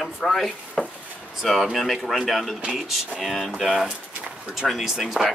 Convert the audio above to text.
Fry. So I'm going to make a run down to the beach and return these things back.